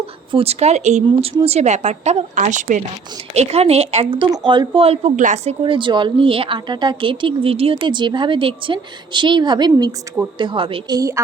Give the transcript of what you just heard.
ফুচকার এই মুচমুচে ব্যাপারটা আসবে না। এখানে একদম অল্প অল্প গ্লাসে করে জল নিয়ে আটাটাকে ঠিক ভিডিওতে যেভাবে দেখছেন সেইভাবে মিক্সড করতে হবে। এই।